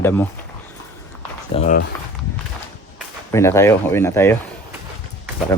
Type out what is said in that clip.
Damo. So, uwi na tayo, uwi na tayo. Para